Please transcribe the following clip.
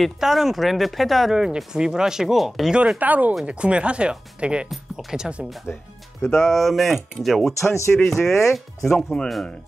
다른 브랜드 페달을 이제 구입을 하시고 이거를 따로 이제 구매를 하세요. 되게 괜찮습니다. 네. 그 다음에 이제 5000 시리즈의 구성품을.